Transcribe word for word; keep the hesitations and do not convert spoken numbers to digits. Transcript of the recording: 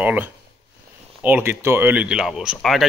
Ol, olki tuo öljytilavuus. Aika.